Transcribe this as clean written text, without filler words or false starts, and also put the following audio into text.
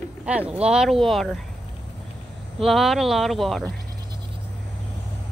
That's a lot of water. A lot of water.